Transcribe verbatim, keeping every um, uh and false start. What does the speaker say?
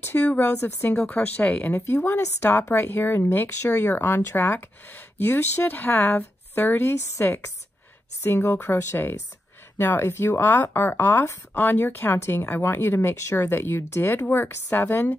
Two rows of single crochet, and if you want to stop right here and make sure you're on track, you should have thirty-six single crochets. Now, if you are off on your counting, I want you to make sure that you did work seven.